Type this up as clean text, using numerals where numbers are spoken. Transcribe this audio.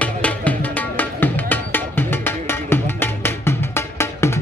(no speech)